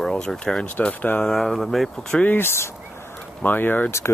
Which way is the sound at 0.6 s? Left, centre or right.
Left.